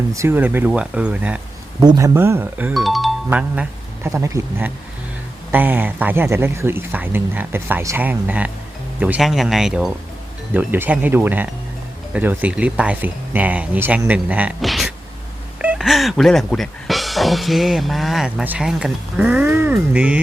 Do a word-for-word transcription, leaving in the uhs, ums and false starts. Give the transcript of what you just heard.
ชื่ออะไรไม่รู้อะเออนะ Boom Hammer เออ มั้งนะ ถ้าจำไม่ผิดนะฮะ แต่สายที่อาจจะเล่นคืออีกสายหนึ่งนะฮะ เป็นสายแช่งนะฮะ เดี๋ยวแช่งยังไงเดี๋ยวเดี๋ยวเดี๋ยวแช่งให้ดูนะฮะ เดี๋ยวดูสิรีบตายสิแน่นี่แช่งหนึ่งนะฮะ กูเล่นอะไรของกูเนี่ย โอเคมา มาแช่งกัน อืมนี่